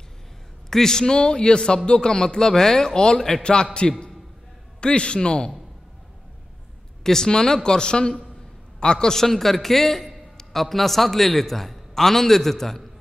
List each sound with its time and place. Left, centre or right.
0.7 s a man's voice: centre
7.0 s a man's voice: centre